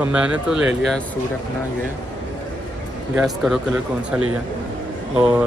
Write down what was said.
तो मैंने तो ले लिया है सूट अपना, ये गैस करो कलर कौन सा लिया। और।